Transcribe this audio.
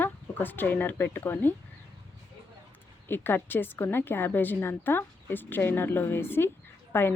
ఒక స్ట్రైనర్ పెట్టుకొని ఈ కట్ చేసుకున్న క్యాబేజీని అంతా ఈ స్ట్రైనర్లో వేసి పైన.